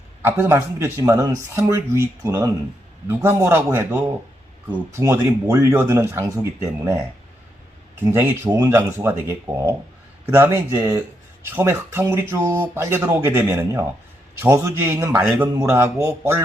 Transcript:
앞에서 말씀드렸지만은 새물 유입구는 누가 뭐라고 해도 그 붕어들이 몰려드는 장소이기 때문에 굉장히 좋은 장소가 되겠고, 그 다음에 이제 처음에 흙탕물이 쭉 빨려 들어오게 되면은요, 저수지에 있는 맑은 물하고